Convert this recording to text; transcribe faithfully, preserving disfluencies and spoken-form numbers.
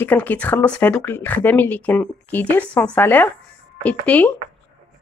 اللي كان كيتخلص في هذوك الخدامين اللي كان كيدير، son salaire était.